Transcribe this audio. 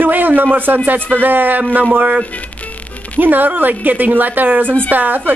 No more sunsets for them, no more, you know, like getting letters and stuff.